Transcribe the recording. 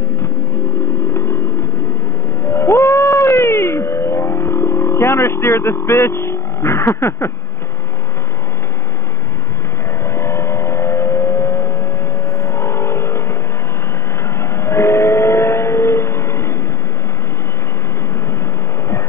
Woo! Counter steered this bitch.